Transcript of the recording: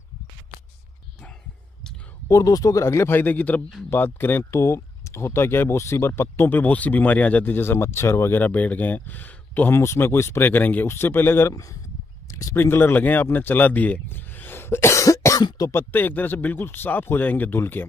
और दोस्तों अगर अगले फ़ायदे की तरफ बात करें तो होता क्या है, बहुत सी बार पत्तों पे बहुत सी बीमारियां आ जाती है, जैसे मच्छर वगैरह बैठ गए तो हम उसमें कोई स्प्रे करेंगे, उससे पहले अगर स्प्रिंकलर लगे आपने चला दिए तो पत्ते एक तरह से बिल्कुल साफ हो जाएंगे धुल के।